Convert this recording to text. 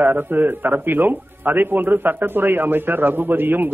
அரசு தரப்பிலும் அதே போன்று சட்டத்துறை அமைச்சர் ரகுபதியும்